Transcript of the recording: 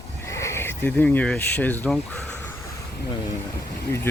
Dediğim gibi şezlong.